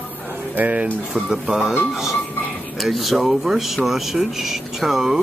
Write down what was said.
And for the buzz, eggs over, sausage, toast.